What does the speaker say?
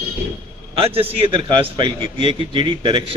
اج اسیں ایہہ درخواست فائل کیتی ہے کہ جیہڑی ڈائریکشن۔